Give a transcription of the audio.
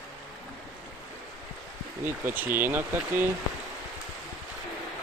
Відпочинок такий.